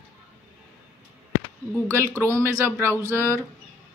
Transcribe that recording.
Google Chrome is a browser.